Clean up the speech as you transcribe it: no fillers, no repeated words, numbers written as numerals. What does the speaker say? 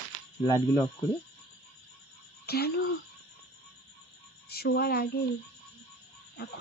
লাইটগুলো অফ করে। কেন? শোয়ার আগে।